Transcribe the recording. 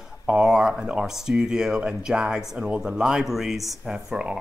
R and RStudio and JAGS and all the libraries for R.